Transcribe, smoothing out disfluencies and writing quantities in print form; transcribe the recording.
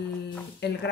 El